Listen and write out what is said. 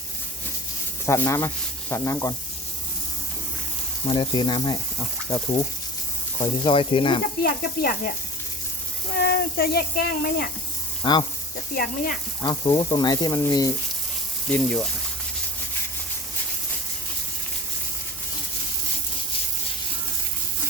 สาดน้ำมาสาดน้ำก่อน มาเดี๋ยวถือน้ำให้ เอาเจ้าถูคอยที่ซอยถือน้ำ จะเปียกจะเปียกเนี่ยมันจะแยกแกล้งไหมเนี่ย เอา จะเปียกไหมเนี่ย เอาถูตรงไหนที่มันมีดินอยู่อะ